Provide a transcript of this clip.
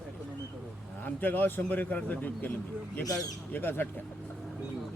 आमच्या गावात 100 एकराचं ड्रीप केलं मी एका एका झटक्यात.